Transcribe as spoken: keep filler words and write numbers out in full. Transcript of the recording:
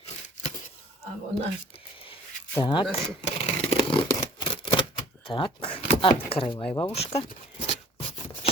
А вона Так, нашу так. Открывай, бабушка.